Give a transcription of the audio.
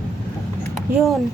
Yun.